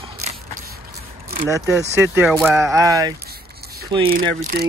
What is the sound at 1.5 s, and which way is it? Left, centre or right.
Speech, centre.